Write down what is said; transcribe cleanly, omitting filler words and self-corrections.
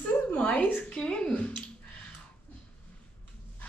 This is my skin.